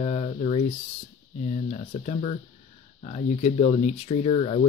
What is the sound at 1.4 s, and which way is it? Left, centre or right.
Speech, centre.